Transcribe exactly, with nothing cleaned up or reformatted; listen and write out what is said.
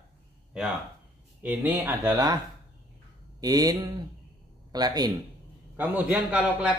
Ya, ini adalah in, klep in. Kemudian kalau klep